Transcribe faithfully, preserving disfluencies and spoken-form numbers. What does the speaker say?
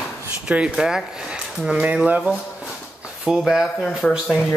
Straight back on the main level. Full bathroom, first thing.